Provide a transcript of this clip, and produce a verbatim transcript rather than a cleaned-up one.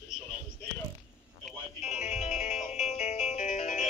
Showing all this data and why people are leaving California. Okay.